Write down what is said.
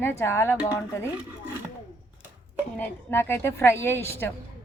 చాలా బాగుంటుంది. నాకైతే ఫ్రైయే ఇష్టం.